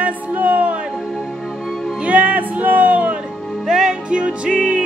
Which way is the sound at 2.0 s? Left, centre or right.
Right.